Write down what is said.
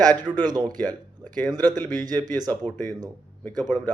ആറ്റിറ്റ്യൂഡുകൾ നോക്കിയാൽ കേന്ദ്രത്തിൽ BJPയെ സപ്പോർട്ട് ചെയ്യുന്നു, മിക്കപ്പോഴും.